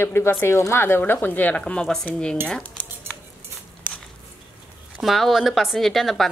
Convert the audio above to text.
எப்படி பசைவோமோ அதை விட கொஞ்சம் இலக்கமாக பசைஞ்சிங்க. மாவு வந்து பசைஞ்சிட்டு அந்த